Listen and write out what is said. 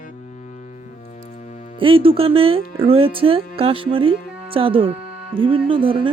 এই দোকানে রয়েছে কাশ্মীরি চাদর, বিভিন্ন ধরনের।